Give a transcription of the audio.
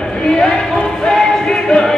Thì anh cũng sẽ chỉ đợi.